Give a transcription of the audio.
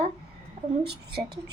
Ama hiçbir şey.